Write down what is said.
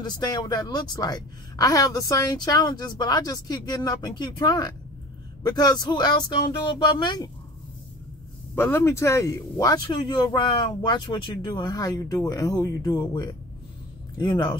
Understand what that looks like. I have the same challenges, but I just keep getting up and keep trying. Because who else gonna do it but me? But let me tell you, watch who you're around, watch what you do and how you do it and who you do it with. You know,